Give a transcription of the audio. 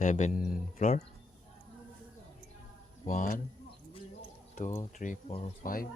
7 floor. 1, 2, 3, 4, 5.